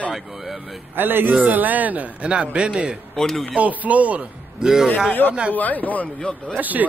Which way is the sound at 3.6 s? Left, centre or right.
Right.